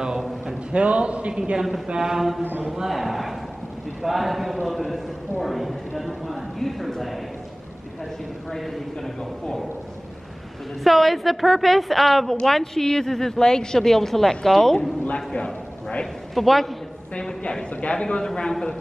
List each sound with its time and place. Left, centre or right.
0.7 s a man's voice: right
1.4 s a man's voice: centre
10.8 s a man's voice: centre
15.3 s a sound: left
16.3 s a man's voice: centre
17.4 s a man's voice: left